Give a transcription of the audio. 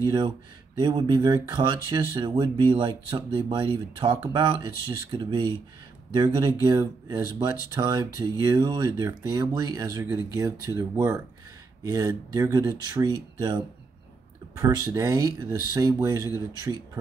They would be very conscious, and it wouldn't be like something they might even talk about. It's just going to be, they're going to give as much time to you and their family as they're going to give to their work. And they're going to treat person A the same way as they're going to treat